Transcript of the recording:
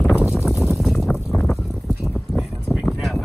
Man, that's a big calf.